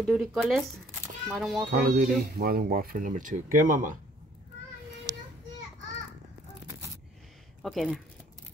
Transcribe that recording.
Duty, ¿cuál es? Modern Warfare. Call of Duty Modern Warfare number 2. ¿Qué, mamá? Okay, there.